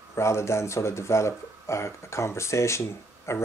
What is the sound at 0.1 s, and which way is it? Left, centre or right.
Speech, left.